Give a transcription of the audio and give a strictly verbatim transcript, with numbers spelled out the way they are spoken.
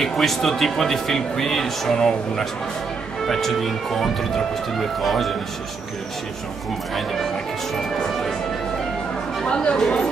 E questo tipo di film qui sono una specie di incontro tra queste due cose, nel senso che sì, sono commedie, non è che sono proprio.